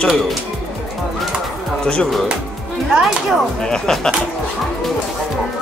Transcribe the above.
ちゃうよ。大丈夫？大丈夫。